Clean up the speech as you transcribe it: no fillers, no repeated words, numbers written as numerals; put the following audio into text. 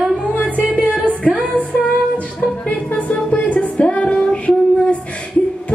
Кому о тебе рассказать, что впредь забыть осторожность и.